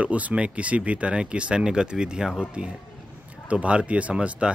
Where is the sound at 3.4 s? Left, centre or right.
Right.